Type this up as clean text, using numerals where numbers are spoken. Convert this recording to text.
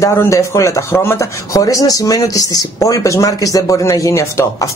Εύκολα τα χρώματα, χωρίς να σημαίνει ότι στις υπόλοιπες μάρκες δεν μπορεί να γίνει αυτό.